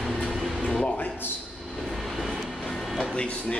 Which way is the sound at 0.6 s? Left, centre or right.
Left.